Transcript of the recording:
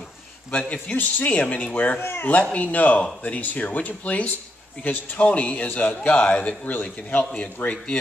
But if you see him anywhere, let me know that he's here. Would you please? Because Tony is a guy that really can help me a great deal.